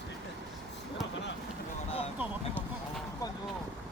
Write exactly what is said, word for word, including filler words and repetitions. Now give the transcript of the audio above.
들어가라. 들어가라. 어, 줘.